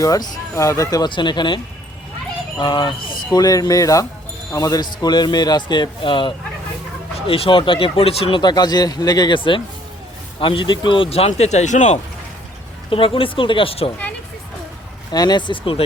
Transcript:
Viewers, দেখতে পাচ্ছেন এখানে স্কুলের মেয়েরা, আমাদের স্কুলের মেয়েরা আজকে এই শহরটাকে পরিচ্ছন্নতা কাজে লেগে গেছে। আমি যদি একটু জানতে চাই, শোনো, তোমরা কোন স্কুল থেকে আসছো? NS school থেকে।